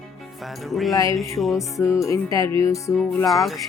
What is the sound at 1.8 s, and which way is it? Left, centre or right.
Speech, centre.